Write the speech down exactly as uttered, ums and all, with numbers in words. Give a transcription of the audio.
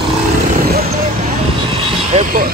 एक।